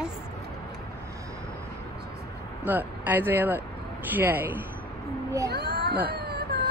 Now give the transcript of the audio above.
S. Look, Isaiah, look. J. Yeah. Look.